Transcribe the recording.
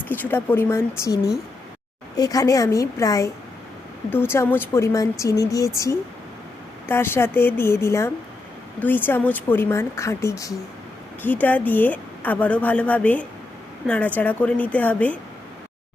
কিছুটা পরিমাণ চিনি। এখানে আমি প্রায় 2 চামচ পরিমাণ চিনি দিয়েছি। তার সাথে দিয়ে দিলাম 2 চামচ পরিমাণ খাঁটি ঘি। ঘিটা দিয়ে আবারও ভালোভাবে নাড়াচাড়া করে নিতে হবে।